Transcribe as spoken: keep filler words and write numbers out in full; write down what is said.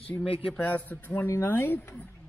She make it past the twenty-ninth?